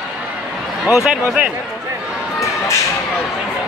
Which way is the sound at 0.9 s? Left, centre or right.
Centre.